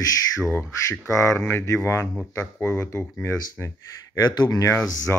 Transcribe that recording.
Еще шикарный диван, вот такой вот двухместный. Это у меня зал.